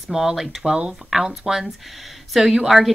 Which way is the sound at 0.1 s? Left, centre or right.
Centre.